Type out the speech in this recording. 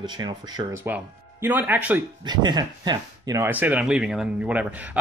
The channel for sure as well. You know what? Actually, you know, I say that I'm leaving and then whatever.